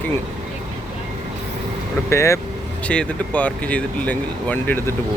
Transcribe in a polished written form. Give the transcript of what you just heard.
ഇവിടെ പേ ചെയ്തിട്ട് പാർക്ക് ചെയ്തിട്ടില്ലെങ്കിൽ വണ്ടി എടുത്തിട്ട് പോകും.